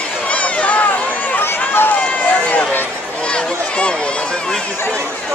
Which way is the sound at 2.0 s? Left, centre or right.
Left.